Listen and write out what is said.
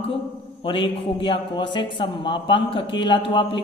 और एक हो गया cos x। अब मापांक अकेला तो आप लिख